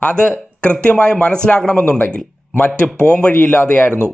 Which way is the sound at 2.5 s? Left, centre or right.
Left.